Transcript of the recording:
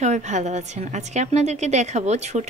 সবাই ভালো আছেন। আজকে আপনাদেরকে দেখাবো ছোট